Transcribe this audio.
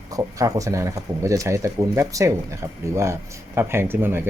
ค่าโฆษณานะครับ ผมก็จะใช้ตระกูล Websale นะครับ หรือว่าถ้าแพงขึ้นมาหน่อยก็